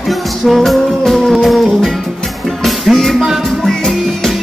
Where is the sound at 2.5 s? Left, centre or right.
Centre.